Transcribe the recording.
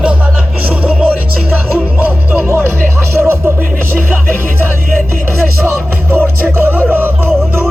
নাকি শুধু মরীচিকা, উন্মত্ত মর্তে হাসরত বিভীষিকা, দেখি জ্বালিয়ে দিচ্ছে সব, করছে কলরব।